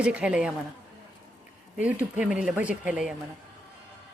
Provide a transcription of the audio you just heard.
भजे खायला या म्हणा. यूट्यूब फॅमिलीला भजे खायला या म्हणा.